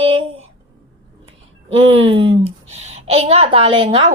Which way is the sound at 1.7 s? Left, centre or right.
Right.